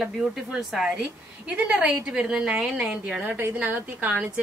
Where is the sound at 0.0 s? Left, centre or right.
Centre.